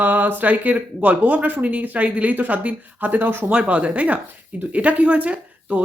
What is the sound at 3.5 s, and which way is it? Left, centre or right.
Speech, right.